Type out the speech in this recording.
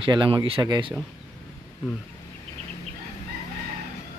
Siya lang mag-isa guys, oh.